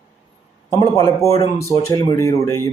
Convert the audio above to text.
നമ്മൾ പലപ്പോഴും സോഷ്യൽ മീഡിയയിലൂടെയും